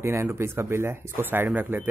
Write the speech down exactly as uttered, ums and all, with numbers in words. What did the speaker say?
Nine rupees का bill है, इसको साइड में रख लेते हैं।